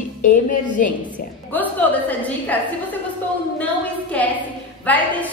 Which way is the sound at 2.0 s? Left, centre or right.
Centre.